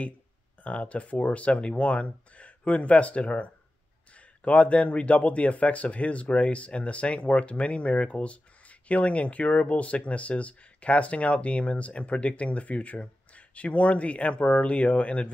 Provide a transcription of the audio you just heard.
To 471, who invested her. God then redoubled the effects of his grace, and the saint worked many miracles, healing incurable sicknesses, casting out demons, and predicting the future. She warned the Emperor Leo in